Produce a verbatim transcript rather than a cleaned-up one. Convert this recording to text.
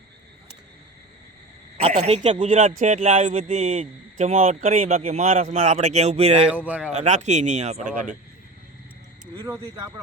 આ તો ઠીક છે, ગુજરાત છે એટલે આવી બધી જમાવટ કરી, બાકી મહારાષ્ટ્રમાં આપણે ક્યાંય ઊભી ઊભા રહેવાનું. રાખી નહીં આપણે ગાડી. વિરોધી તો આપણે.